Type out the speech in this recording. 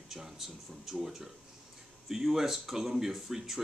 Johnson from Georgia. The U.S. Colombia Free Trade